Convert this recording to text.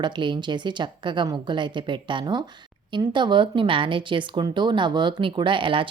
Clean చేసి చక్కగా ముగ్గులు అయితే పెట్టాను. ఇంత వర్క్ని మేనేజ్ చేసుకుంటూ నా వర్క్ని కూడా ఎలా